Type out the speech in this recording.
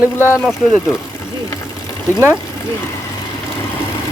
এগুলা নষ্ট হয়ে যেত, ঠিক না?